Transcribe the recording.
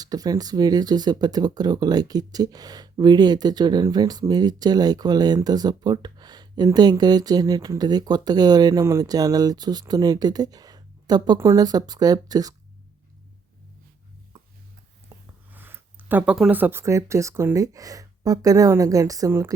Friends, video చూసే ప్రతి ఒక్కరు ఒక లైక్ ఇచ్చి వీడియో అయితే చూడండి ఫ్రెండ్స్. మీరు ఇచ్చే లైక్ వల్ల ఎంతో సపోర్ట్, ఎంతో ఎంకరేజ్ చేసినట్టు ఉంటుంది. కొత్తగా ఎవరైనా మన ఛానల్ని చూస్తున్నట్టయితే తప్పకుండా సబ్స్క్రైబ్ చేసుకోండి. పక్కనే ఉన్న గంట సింబల్.